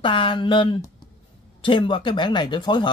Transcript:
Ta nên xem qua cái bản này để phối hợp.